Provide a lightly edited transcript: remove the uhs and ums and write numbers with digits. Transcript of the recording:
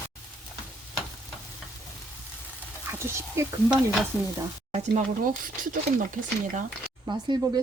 아주 쉽게 금방 익었습니다. 마지막으로 후추 조금 넣겠습니다. 맛을 보겠습니다.